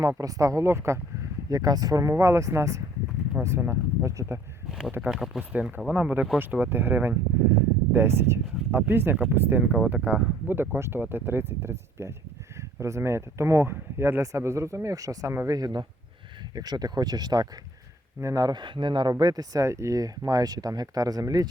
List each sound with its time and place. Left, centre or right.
0.2 s speech: right
5.0 s speech: centre
5.4 s speech: centre; by 17.5 s right
18.2 s speech: right
19.2 s speech: right
19.6 s speech: right